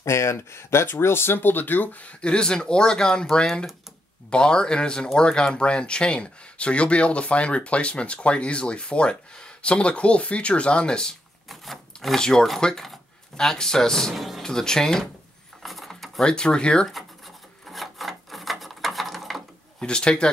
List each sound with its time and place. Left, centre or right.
0.0 s speech: left
2.2 s speech: centre
11.4 s speech: centre
15.6 s a sound: centre
16.3 s speech: centre
17.6 s ratchet: centre
19.8 s speech: centre